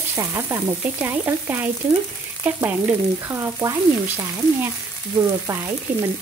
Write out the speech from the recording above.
Sả và một cái trái ớt cay trước. Các bạn đừng kho quá nhiều sả nha, vừa phải thì mình.